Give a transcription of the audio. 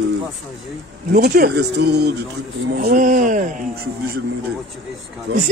Nourriture. Resto, de trucs pour manger. Ouais. Donc je suis obligé de manger. Tu vois?